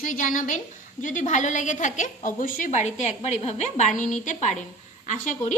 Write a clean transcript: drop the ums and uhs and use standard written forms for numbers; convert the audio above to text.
জানাবেন। যদি ভালো লেগে থাকে অবশ্যই বাড়িতে একবার এভাবে বানিয়ে নিতে পারেন। আশা করি।